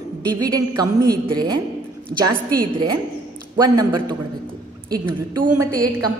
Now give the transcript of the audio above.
Dividend ಕಮ್ಮಿ ಇದ್ದರೆ, ಜಾಸ್ತಿ ಇದ್ದರೆ 1 ನಂಬರ್ ತೊಗೊಳ್ಬೇಕು. ಈಗ ನೋಡಿ, 2 ಮತ್ತು 8.